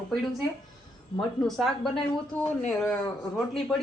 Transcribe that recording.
પડ્યું છે. મઠનું શાક બનાવ્યું હતું ને રોટલી પડી.